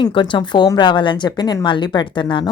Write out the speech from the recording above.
ఇంకొంచెం ఫోమ్ రావాలని చెప్పి నేను మళ్ళీ పెడుతున్నాను.